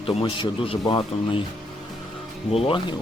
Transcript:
Тому що дуже багато в неї вологи.